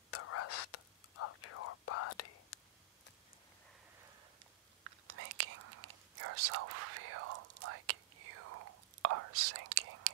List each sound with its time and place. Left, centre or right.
0.1 s whispering: left
4.8 s whispering: right